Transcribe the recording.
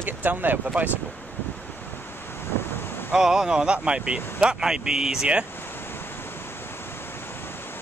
Get down there with a bicycle? Oh no, that might be easier.